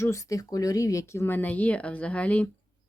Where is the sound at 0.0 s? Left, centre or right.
Left.